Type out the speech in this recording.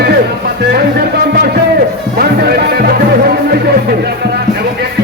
মঞ্চের বাম পাশে, মঞ্চের বাম পাশে। এবং।